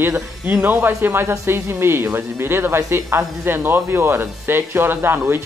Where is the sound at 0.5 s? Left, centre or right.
Right.